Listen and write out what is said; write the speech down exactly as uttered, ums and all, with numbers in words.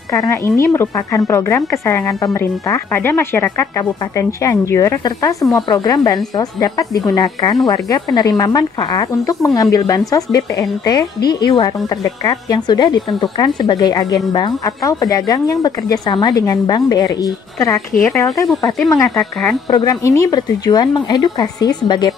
Karena ini merupakan program kesayangan pemerintah pada masyarakat Kabupaten Cianjur, serta semua program bansos dapat digunakan warga penerima manfaat untuk mengambil bansos B P N T di e-warung terdekat yang sudah ditentukan sebagai agen bank atau pedagang yang bekerja sama dengan Bank B R I. Terakhir, P L T Bupati mengatakan program ini bertujuan mengedukasi sebagai